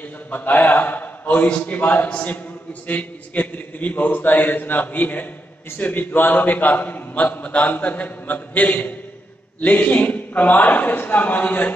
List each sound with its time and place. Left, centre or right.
0.3 s a man's voice: left